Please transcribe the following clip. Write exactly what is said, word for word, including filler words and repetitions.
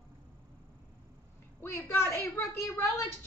We've got a rookie relics.